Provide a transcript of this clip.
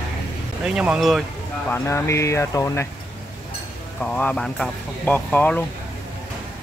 Đây nha mọi người, quán mì trộn này có bán cả bò kho luôn.